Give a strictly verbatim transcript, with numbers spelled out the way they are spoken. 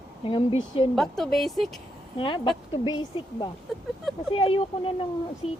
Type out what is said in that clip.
Ng ambisyon ba? Back to basic. Ha? Back to basic ba? Kasi ayoko na ng city.